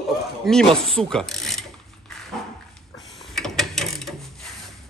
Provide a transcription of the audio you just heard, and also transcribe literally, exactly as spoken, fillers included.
Мимо, сука.